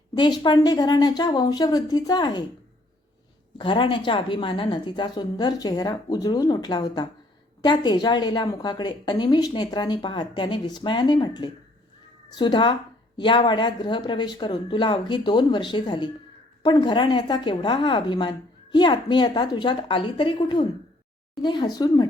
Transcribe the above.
देशपांडे घराण्याच्या वंशवृद्धीचा आहे. घराण्याच्या अभिमानानं तिचा सुंदर चेहरा उजळून उठला होता. त्या तेजाळलेल्या मुखाकडे अनिमिष नेत्रांनी पाहत त्याने विस्मयाने म्हटले, सुधा, या वाड्यात गृहप्रवेश करून तुला अवघी 2 वर्षे झाली, पण घराण्याचा केवढा हा अभिमान, ही आत्मीयता तुझ्यात आली तरी कुठून? तिने हसून म्हटले.